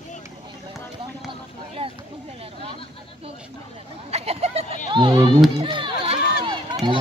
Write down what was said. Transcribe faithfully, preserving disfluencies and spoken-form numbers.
No good.